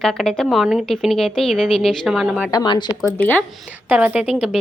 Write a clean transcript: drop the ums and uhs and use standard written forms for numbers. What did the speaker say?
అక్కడైతే మార్నింగ్ టిఫిన్కి అయితే ఇదే తినేసినాం అన్నమాట మనిషి కొద్దిగా. తర్వాత అయితే ఇంకా.